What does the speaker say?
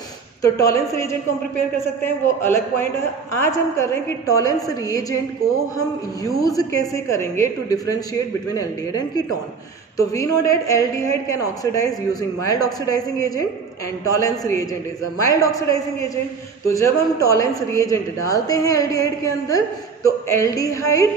तो Tollens reagent को हम प्रिपेयर कर सकते हैं, वो अलग पॉइंट है। आज हम कर रहे हैं कि टॉलेंस रिएजेंट को हम यूज कैसे करेंगे to differentiate between aldehyde and ketone. तो we know that aldehyde can oxidize using mild oxidizing agent and Tollens reagent is a mild oxidizing agent. तो जब हम टॉलेंस रिएजेंट डालते हैं एल्डिहाइड के अंदर तो एल्डिहाइड